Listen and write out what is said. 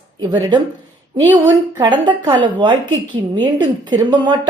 இவரிடம், நீ உன் கடந்த கால வாழ்க்கைக்கு மீண்டும் திரும்ப மாட்டாய்.